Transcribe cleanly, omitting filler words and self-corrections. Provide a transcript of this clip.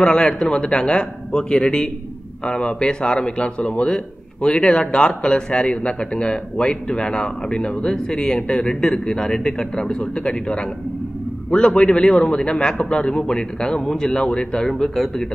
கேமராலாம் எடுத்துன்னு வந்துட்டாங்க. ஓகே ரெடி, நம்ம பேச ஆரம்பிக்கலாம்னு சொல்லும் போது உங்ககிட்ட ஏதாவது dark colour saree இருந்தால் கட்டுங்க, ஒயிட் வேணாம் அப்படின்னும் போது சரி என்கிட்ட ரெட்டு இருக்குது, நான் ரெட்டு கட்டுறேன் அப்படின்னு சொல்லிட்டு கட்டிட்டு வராங்க. உள்ளே போயிட்டு வெளியே வரும்போது பார்த்தீங்கன்னா மேக்கப்லாம் ரிமூவ் பண்ணிட்டு இருக்காங்க. மூஞ்செல்லாம் ஒரே தழும்பு, கழுத்துக்கிட்ட.